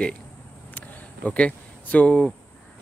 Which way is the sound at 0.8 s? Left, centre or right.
Left.